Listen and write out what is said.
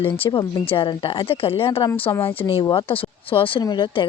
పంపించారంట. అయితే కళ్యాణ్ రామ్కి సంబంధించిన ఈ వార్త సోషల్ మీడియాలో తెగ.